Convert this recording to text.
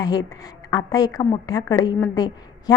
आहेत. आता एका मोठ्या कढईमध्ये ह्या.